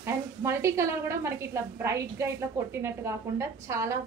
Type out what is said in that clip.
And multi colour కూడా మనకి ఇట్లా బ్రైట్ గా ఇట్లా కొట్టినట్టు కాకుండా చాలా.